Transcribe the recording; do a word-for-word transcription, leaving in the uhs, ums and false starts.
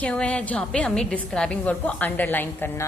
हुए हैं जहां पे हमें डिस्क्राइबिंग वर्ड को अंडरलाइन करना।